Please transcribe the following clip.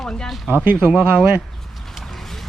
เหมือนกัน อ๋อพริกสูงเพราๆเว้ย